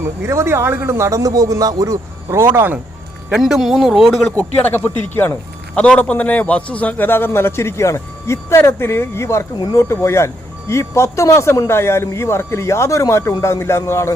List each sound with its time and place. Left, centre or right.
0.0 s a man's voice: right
3.3 s speech: centre
4.7 s speech: left
5.7 s speech: centre; by 14.1 s left